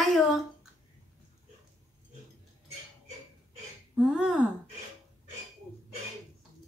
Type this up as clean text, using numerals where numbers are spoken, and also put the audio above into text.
Ayo.